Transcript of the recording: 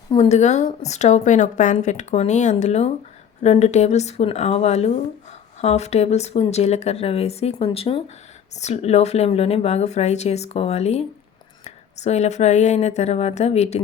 ముందుగా స్టవ్ పైన ఒక ప్యాన్ పెట్టుకొని అందులో 2 టేబుల్ స్పూన్ ఆవాలు, half table spoon జీలకర్ర వేసి కొంచెం లో ఫ్లేమ్లోనే బాగా ఫ్రై చేసుకోవాలి. సో ఇలా ఫ్రై అయిన తర్వాత వీటిని